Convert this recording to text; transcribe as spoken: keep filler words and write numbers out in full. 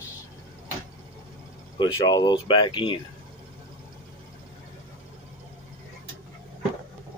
Push all those back in.